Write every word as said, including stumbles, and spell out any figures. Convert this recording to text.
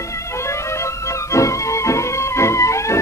(no speech)